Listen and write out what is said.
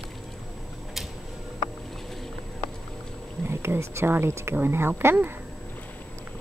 There goes Charlie to go and help him.